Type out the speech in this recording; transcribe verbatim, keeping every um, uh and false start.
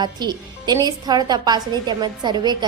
હોવાથી તેની સ્થળ તપાસણી તેમજ સર્વે.